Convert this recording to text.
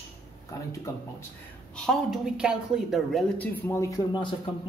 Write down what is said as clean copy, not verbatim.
Coming to compounds. How do we calculate the relative molecular mass of compounds?